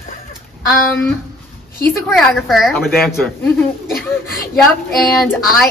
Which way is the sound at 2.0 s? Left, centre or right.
Centre.